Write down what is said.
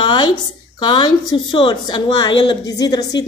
Types، kinds و sorts، أنواع. يلا بدي يزيد رصيد.